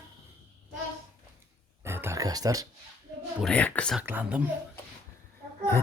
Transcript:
Evet arkadaşlar. Buraya saklandım. Evet.